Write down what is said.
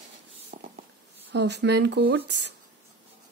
Huffman codes.